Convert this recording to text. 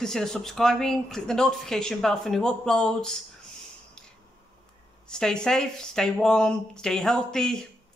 Consider subscribing, click the notification bell for new uploads. Stay safe, stay warm, stay healthy.